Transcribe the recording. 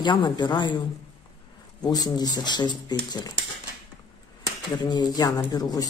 Я набираю 86 петель. Вернее, я наберу